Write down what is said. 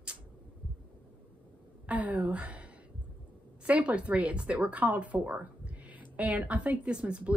sampler threads that were called for. And I think this one's blue.